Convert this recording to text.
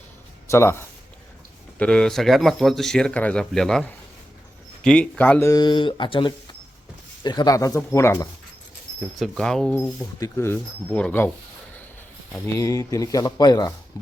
चला तर सगळ्यात महत्त्वाचं शेअर करायचं आपल्याला की काल अचानक एका दादाचा फोन आला. त्यांचं गाव बहुतेक बोरगाव आणि त्यांनी केला पायरा.